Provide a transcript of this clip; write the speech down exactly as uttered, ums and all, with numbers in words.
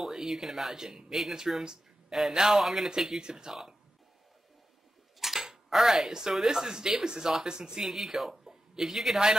You can imagine. Maintenance rooms. And now I'm gonna take you to the top. Alright, so this is Davis's office in C and D Co. If you could hide